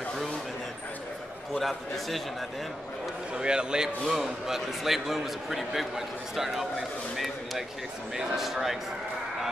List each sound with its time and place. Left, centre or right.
1.5 s a man's voice: centre
3.3 s a man's voice: centre
8.2 s a man's voice: centre